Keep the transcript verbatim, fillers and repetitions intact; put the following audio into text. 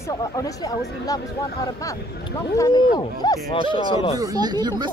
So uh, honestly, I was in love with one Arab man long time ago. Yes. MashaAllah. So you, you missed.